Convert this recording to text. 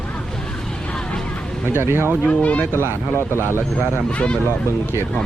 หลังจากที่เขาอยู่ในตลาดเขาเลาะตลาดแล้วสิพาท่านผู้ชมไปเลาะเบิ่งเขตห้อม